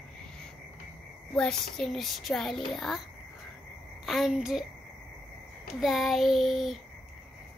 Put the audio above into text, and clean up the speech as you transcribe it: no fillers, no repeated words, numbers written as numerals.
Western Australia, and they.